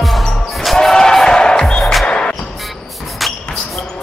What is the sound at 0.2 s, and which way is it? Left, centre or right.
Basketball bounce, centre.